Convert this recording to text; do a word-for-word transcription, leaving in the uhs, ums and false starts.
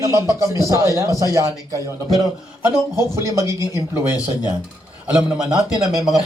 Naman pagka Sa totoo lang. Masayanin kayo. No? Pero anong hopefully magiging impluwensya niyan? Alam naman natin na may mga